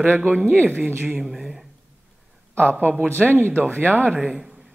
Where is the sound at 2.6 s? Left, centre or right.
Right.